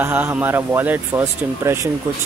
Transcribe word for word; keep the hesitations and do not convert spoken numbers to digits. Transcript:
रहा हमारा wallet, first impression कुछ।